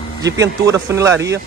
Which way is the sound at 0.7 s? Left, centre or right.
Centre.